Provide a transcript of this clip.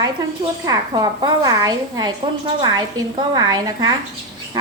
ทั้งชุดค่ะ ขอบก็หวายไข่ก้นก็หวายตีนก็หวายนะคะ